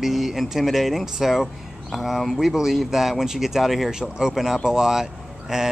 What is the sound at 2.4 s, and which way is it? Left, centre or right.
Speech, centre.